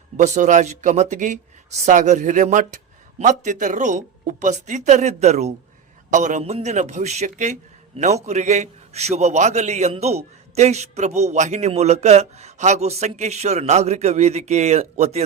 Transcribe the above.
ಬಸವರಾಜ್ ಕಮತಗಿ, ಸಾಗರ್ ಹಿರೇಮಠ್ ಮತ್ತಿತರರು ಉಪಸ್ಥಿತರಿದ್ದರು. ಅವರ ಮುಂದಿನ ಭವಿಷ್ಯಕ್ಕೆ, ನೌಕರಿಗೆ ಶುಭವಾಗಲಿ ಎಂದು ತೇಜ್ ಪ್ರಭು ವಾಹಿನಿ ಮೂಲಕ ಹಾಗೂ ಸಂಕೇಶ್ವರ ನಾಗರಿಕ ವೇದಿಕೆಯ ವತಿಯಿಂದ.